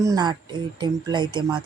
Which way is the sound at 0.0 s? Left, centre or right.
Centre.